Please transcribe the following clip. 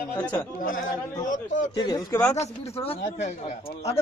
अच्छा ठीक है, उसके बाद?